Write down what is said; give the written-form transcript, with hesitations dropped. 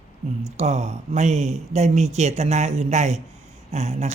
ก็ไม่ได้มีเจตนาอื่นใดนะ